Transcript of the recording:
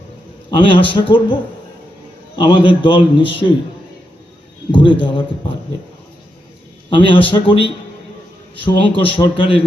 আমি আশা করব আমাদের দল নিশ্চয়ই ঘুরে দাঁড়াতে পারবে। আমি আশা করি শুভঙ্কর সরকারের।